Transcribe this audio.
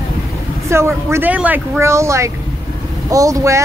So were they like real, like Old West?